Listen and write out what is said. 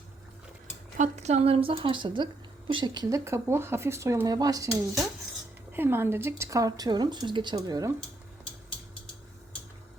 Patlıcanlarımızı haşladık. Bu şekilde kabuğu hafif soyulmaya başlayınca hemencecik çıkartıyorum. Süzgeç alıyorum.